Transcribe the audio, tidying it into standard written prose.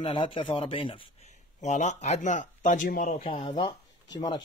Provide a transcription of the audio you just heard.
لها 43,000. Voilà، عندنا طاجين marocain هذا كيما راك.